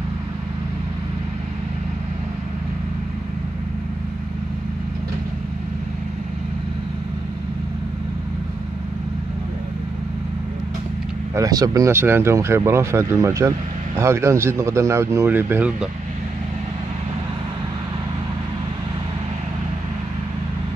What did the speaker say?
على حسب الناس اللي عندهم خبرة في هذا المجال. هكذا نزيد نقدر نعاود نولي به للدار.